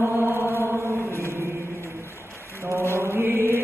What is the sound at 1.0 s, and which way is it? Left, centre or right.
Chant, left.